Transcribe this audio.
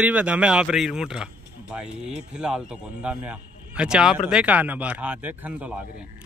धामे आप रही ऊँट रा? भाई फिलहाल तो कोन धाम्या। अच्छा, आप देखा ना बाहर? हाँ, देखन तो लाग रहे हैं।